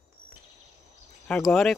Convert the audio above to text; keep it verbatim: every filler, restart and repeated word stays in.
Agora é